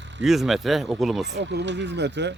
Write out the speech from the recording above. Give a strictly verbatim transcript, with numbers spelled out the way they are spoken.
yüz metre okulumuz. Okulumuz yüz metre.